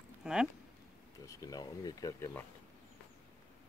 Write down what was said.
Nein. Du hast genau umgekehrt gemacht.